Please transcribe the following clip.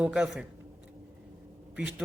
লোক আছে।